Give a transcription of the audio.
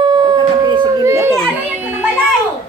Sige, Ano yun? Balay!